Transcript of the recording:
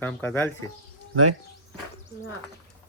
કામકાજ હાલશે નહીં? હા.